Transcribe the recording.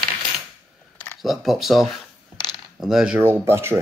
So that pops off, and there's your old battery.